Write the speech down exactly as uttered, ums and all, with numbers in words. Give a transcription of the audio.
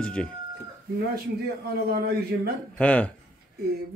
Bunlar şimdi analarını ayıracağım ben. He. Ee,